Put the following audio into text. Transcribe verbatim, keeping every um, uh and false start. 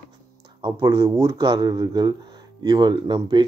அப்பொழுது ஊர்க்காரர்கள் இவள் நம் பேச்சை.